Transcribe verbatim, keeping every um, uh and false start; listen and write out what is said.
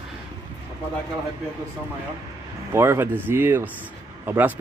Só pra dar aquela repercussão maior. Porva Adesivos. Um abraço.